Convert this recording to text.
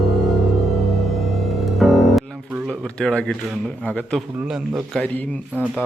എല്ലാം ഫുള്ള് വൃത്തികേടാക്കിയിട്ടുണ്ട്. അകത്ത് ഫുള്ള് എന്തോ കരിയും.